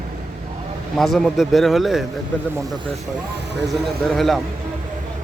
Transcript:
মাঝে মধ্যে বের হলে দেখবেন যে মনটা ফ্রেশ হয়, এই জন্য বের হলাম।